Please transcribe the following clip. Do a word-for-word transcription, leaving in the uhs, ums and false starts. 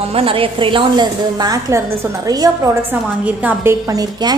நிறைய க்ரெலான்ல இருந்து, மேக்ல இருந்து, ஸோ நிறைய ப்ராடக்ட்ஸ் நான் வாங்கியிருக்கேன், அப்டேட் பண்ணியிருக்கேன்.